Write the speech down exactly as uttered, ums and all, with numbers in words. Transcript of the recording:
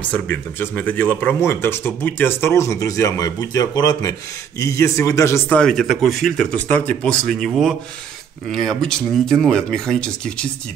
Сорбентом. Сейчас мы это дело промоем, так что будьте осторожны, друзья мои, будьте аккуратны. И если вы даже ставите такой фильтр, то ставьте после него обычно нитяной от механических частиц.